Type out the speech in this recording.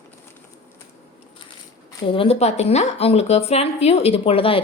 So இது வந்து பார்த்திங்கன்னா உங்களுக்கு ஃப்ரண்ட் வியூ இது போல் தான்.